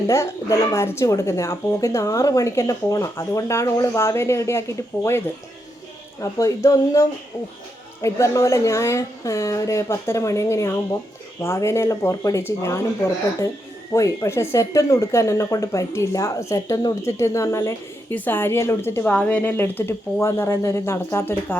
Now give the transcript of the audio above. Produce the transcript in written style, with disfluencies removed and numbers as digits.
ഇതെല്ലാം വരച്ച് കൊടുക്കുന്നത്. അപ്പോൾ ഓക്കിന്ന് 6 മണിക്ക് തന്നെ പോകണം. അതുകൊണ്ടാണ് ഓള് വാവേനെ റെഡിയാക്കിയിട്ട് പോയത്. അപ്പോൾ ഇതൊന്നും ഈ പറഞ്ഞ പോലെ ഞാൻ ഒരു 10:30 മണി അങ്ങനെ ആകുമ്പോൾ വാവേനെല്ലാം പുറപ്പെടുവിച്ച് ഞാനും പുറപ്പെട്ട് പോയി. പക്ഷേ സെറ്റൊന്നും ഉടുക്കാൻ എന്നെക്കൊണ്ട് പറ്റിയില്ല. സെറ്റൊന്നും ഉടുത്തിട്ടെന്ന് പറഞ്ഞാൽ ഈ സാരിയെല്ലാം ഉടുത്തിട്ട് വാവേനെല്ലാം എടുത്തിട്ട് പോകാന്ന് പറയുന്നൊരു നടക്കാത്തൊരു.